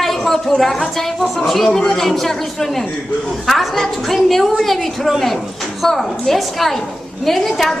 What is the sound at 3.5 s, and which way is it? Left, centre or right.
A woman's voice, centre.